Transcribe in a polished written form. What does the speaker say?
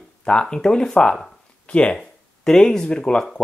Tá? Então ele fala que é 3,4